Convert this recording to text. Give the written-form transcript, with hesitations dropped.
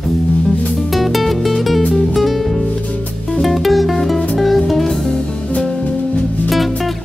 (no speech)